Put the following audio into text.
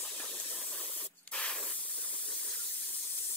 (no speech)